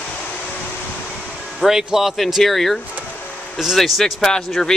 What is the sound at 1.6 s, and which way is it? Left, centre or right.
Speech, centre.